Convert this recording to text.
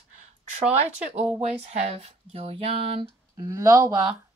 Try to always have your yarn lower